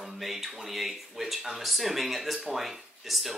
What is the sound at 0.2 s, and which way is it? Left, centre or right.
Speech, centre.